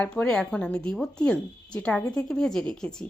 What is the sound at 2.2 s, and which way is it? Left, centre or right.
Speech, centre.